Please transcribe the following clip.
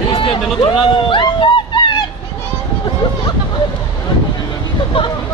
Cristian, del otro lado.